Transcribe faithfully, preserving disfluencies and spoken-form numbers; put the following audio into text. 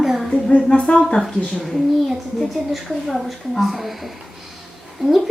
Да. Ти ви на Салтовці жили? Нет, это дедушка с бабушкой на А. Салтовке. Они.